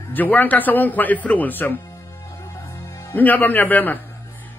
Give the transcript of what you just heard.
Gye w'ankasa wo nkwa firi wo nsam. Me nuaba, me nuabarima.